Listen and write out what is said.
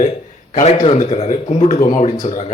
Collector வந்துக்கிறாரு, கும்பிட்டுக்கோமா அப்படின்னு சொல்கிறாங்க.